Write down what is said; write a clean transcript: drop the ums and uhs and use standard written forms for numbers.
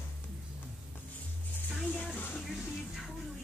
Find out if he or she is totally.